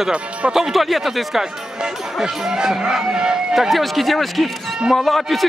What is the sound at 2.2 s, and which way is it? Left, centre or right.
Speech, centre.